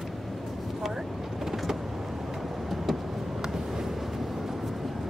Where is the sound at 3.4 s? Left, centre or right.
Centre.